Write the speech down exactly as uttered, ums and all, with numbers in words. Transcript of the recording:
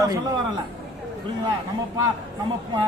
சொல்ல வரல, புரியுங்களா? நம்ம பா நம்ம.